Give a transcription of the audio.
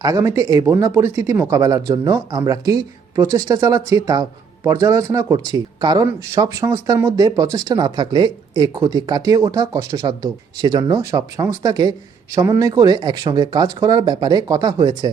আগামীতে এই বন্যা পরিস্থিতি মোকাবেলার জন্য আমরা কি প্রচেষ্টা চালাচ্ছি তা পর্যালোচনা করছি, কারণ সব সংস্থার মধ্যে প্রচেষ্টা না থাকলে এ ক্ষতি কাটিয়ে ওঠা কষ্টসাধ্য। সেজন্য সব সংস্থাকে সমন্বয় করে একসঙ্গে কাজ করার ব্যাপারে কথা হয়েছে।